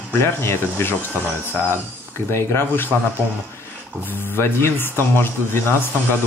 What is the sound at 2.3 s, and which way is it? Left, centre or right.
Speech, left.